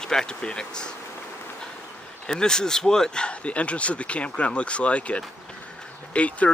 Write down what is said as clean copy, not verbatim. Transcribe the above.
Back to Phoenix. And this is what the entrance of the campground looks like at 8:30.